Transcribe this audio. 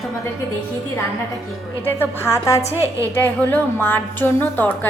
তোমাদেরকে দেখিয়ে দিই রান্নাটা কি। এটা তো ভাত আছে, এটাই হলো মার জন্য তরকারি।